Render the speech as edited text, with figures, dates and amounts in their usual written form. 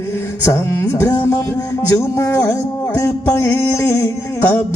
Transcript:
സംഭ്രമം ജുമുഅത്ത് പള്ളി.